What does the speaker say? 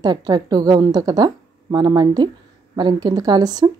అట్రాక్టివ్గా ఉందో కదా మన మండి. మరి ఇంకెందుకు ఆలస్యం,